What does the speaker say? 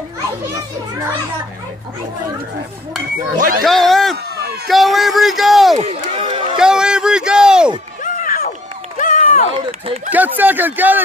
Go, Go, Avery, go! Go, Avery, go! Get second, get it!